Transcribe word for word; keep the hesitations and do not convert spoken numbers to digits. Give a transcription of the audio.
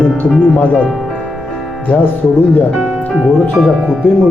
तुम्ही माझा ध्यास सोडून द्या. गोरक्षाच्या कृपेमुळे.